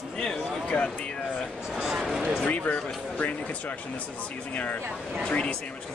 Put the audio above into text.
New, we've got the Revert with brand new construction. This is using our 3D sandwich.